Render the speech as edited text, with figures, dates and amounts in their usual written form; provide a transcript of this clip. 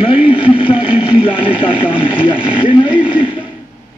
नई शिक्षा नीति लाने का काम किया। ये नई शिक्षा।